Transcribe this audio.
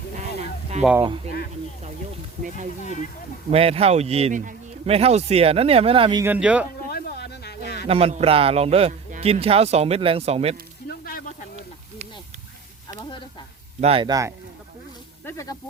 ป้านะป้า บ่ เป็นอันเสาย่มแม่เท่ายีน แม่เท่ายีน แม่เท่าเสียนะเนี่ยไม่น่ามีเงินเยอะ น้ำมันปลาลองเด้อกินเช้า 2 เม็ดแรง 2 เม็ด พี่น้องได้บ่สันเงินน่ะยืมแน่เอามาเฮ้อได้สะ ได้ได้ กระปุกเลยได้แต่กระปุก